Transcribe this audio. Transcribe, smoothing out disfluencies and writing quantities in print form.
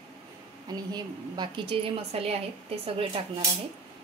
आणि हे बाकीचे जे मसाले आहेत ते सगळे टाकणार आहे.